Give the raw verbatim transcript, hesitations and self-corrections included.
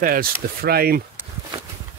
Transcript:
There's the frame.